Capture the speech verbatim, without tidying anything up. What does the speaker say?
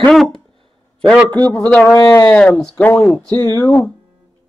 Coop. Pharoh Cooper for the Rams going to